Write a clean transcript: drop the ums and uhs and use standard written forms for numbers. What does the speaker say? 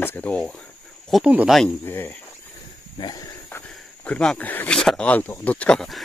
ですけど、ほとんどないんで、ね、車来たらアウト。どっちかが。